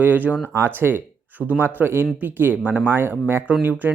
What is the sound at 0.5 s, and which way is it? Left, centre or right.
Speech, right.